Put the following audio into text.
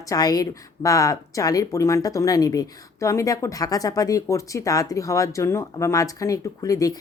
চায়ের বা চালের পরিমাণটা তোমরা নেবে। তো আমি দেখো ঢাকা চাপা দিয়ে করছি তাড়াতাড়ি হওয়ার জন্য, আবার মাঝখানে একটু খুলে দেখে।